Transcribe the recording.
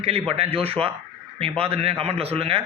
கேள்விப்பட்டேன். ஜோஷ்வா நீங்கள் பார்த்துட்டு கமெண்ட்டில் சொல்லுங்கள்.